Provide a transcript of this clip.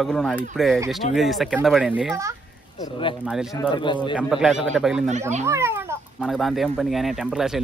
పగులు నాది ఇప్పుడే జస్ట్ వీడియో తీస్తే కింద పడింది. సో నాకు తెలిసినంత వరకు టెంపర్ గ్లాస్ ఒకటే పగిలింది అనుకున్నా. మనకు దాంతో ఏం పని, కానీ టెంపర్ గ్లాస్.